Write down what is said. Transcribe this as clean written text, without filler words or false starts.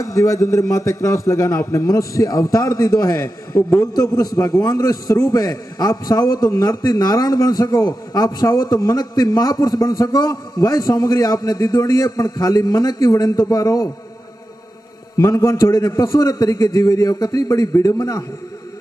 जीवा जंतु रे माथे क्रॉस लगाना आपने मनुष्य अवतार दीदो है। वो बोलतो पुरुष भगवान रो स्वरूप है। आप चाहो तो नर ती नारायण बन सको, आप चाहो तो मनख ती महापुरुष बन सको। वा ई सामग्री आपने दीदोड़ी है, पण खाली मनख ही वणन तो पारो। मनखों ने छोड़े ने पशु रे तरीके जीवे रिया हो, कतरी बड़ी विडंबना है।